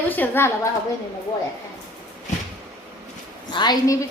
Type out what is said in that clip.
उशीर झाला बाबा बहिणीला गोळ्या खायला. आईने बी.